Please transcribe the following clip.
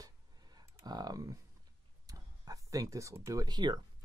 I think this will do it here.